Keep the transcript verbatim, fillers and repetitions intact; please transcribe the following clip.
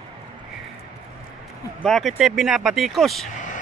Bakit eh binabatikos?